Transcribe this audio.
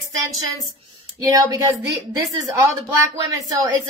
extensions, you know, because this is all the black women. So it's